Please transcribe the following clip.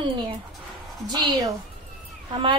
0 0। हमारा।